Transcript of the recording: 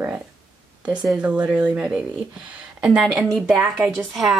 This is literally my baby. And then in the back, I just have